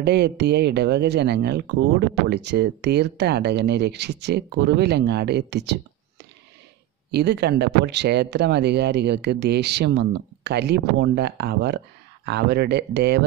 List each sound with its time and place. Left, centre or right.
0.0 s speech: right
7.1 s speech: right